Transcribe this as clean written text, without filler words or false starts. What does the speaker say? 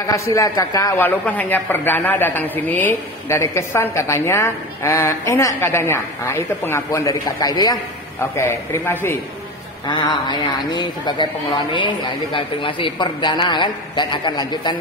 Kasihlah kakak, walaupun hanya perdana datang sini, dari kesan katanya enak katanya. Nah, itu pengakuan dari kakak itu ya. Oke, terima kasih. Nah, ya, ini sebagai pengelola nih, ya, ini terima kasih perdana kan, dan akan lanjutkan.